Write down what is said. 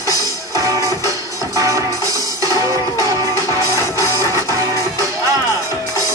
(no speech)